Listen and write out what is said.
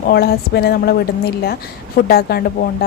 ഓളെ ഹസ്ബൻഡ് നമ്മളെ വിടുന്നില്ല, ഫുഡാക്കാണ്ട് പോകണ്ട.